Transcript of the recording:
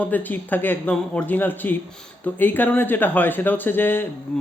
মধ্যে চিপ থাকে, একদম অরিজিনাল চিপ। তো এই কারণে যেটা হয় সেটা হচ্ছে যে